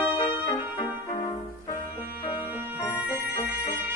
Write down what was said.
(no speech)